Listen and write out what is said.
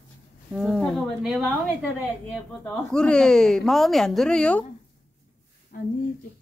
좋다고 내 마음에 들어야지 예뻐도. 그래, 마음에 안 들어요? 아니.